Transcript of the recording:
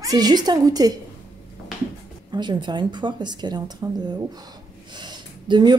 C'est juste un goûter. Moi, je vais me faire une poire parce qu'elle est en train de mûrir.